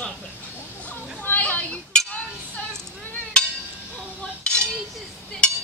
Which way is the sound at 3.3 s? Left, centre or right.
Centre.